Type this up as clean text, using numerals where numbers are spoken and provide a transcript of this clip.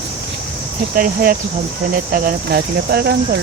색깔이 하얗게 변했다가 나중에 빨간 걸로.